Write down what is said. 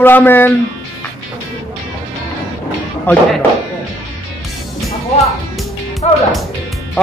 Ramen. Oh, Aqua. Tahu dah.